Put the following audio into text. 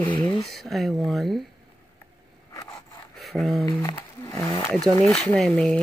These I won from a donation I made.